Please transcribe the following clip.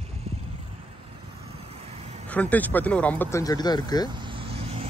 Frontage பார்த்தீங்கன்னா ஒரு 55 அடி தான் இருக்குது.